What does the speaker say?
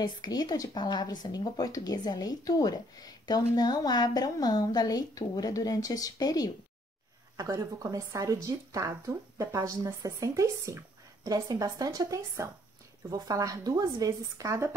A escrita de palavras na língua portuguesa é a leitura. Então, não abram mão da leitura durante este período. Agora, eu vou começar o ditado da página 65. Prestem bastante atenção. Eu vou falar duas vezes cada